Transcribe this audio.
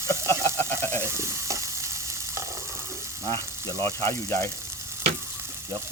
มาอย่ารอช้าอยู่ใหญ่ เดี๋ยว